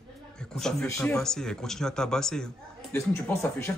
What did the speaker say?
Elle continue à tabasser, elle continue à tabasser. Yasmine, tu penses que ça fait cher?